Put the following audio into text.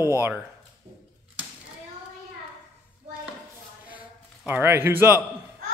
Water. I only have white water. All right, who's up?